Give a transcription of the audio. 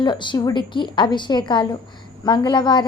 శివుడికి అభిషేకాలు, మంగళవారం.